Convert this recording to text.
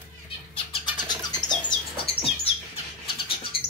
(no speech)